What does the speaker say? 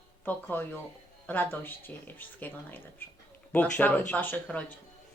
Pokoju, radości i wszystkiego najlepszego. Dla całych Bóg się rodzi. waszych rodzin.